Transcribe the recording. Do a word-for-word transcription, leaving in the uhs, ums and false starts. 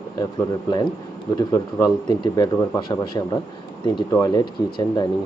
ফ্লোরের প্ল্যান। দুটি ফ্লোরের টোটাল তিনটি বেডরুমের পাশাপাশি আমরা তিনটি toilet, kitchen, dining.